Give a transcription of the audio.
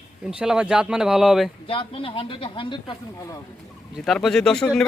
ইনশাল্লাহ ভাই জাত মানে ভালো হবে। জাত মানে 100% ভালো হবে। জি, তারপর যে দর্শক নেবে।